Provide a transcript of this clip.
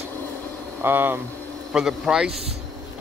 For the price.